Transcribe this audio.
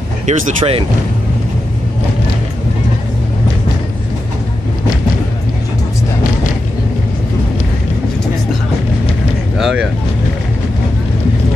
Here's the train. Oh yeah.